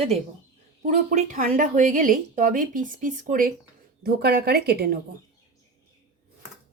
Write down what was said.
দেব। পুরোপুরি ঠান্ডা হয়ে গেলেই তবেই পিস পিস করে ধোকার আকারে কেটে নেব।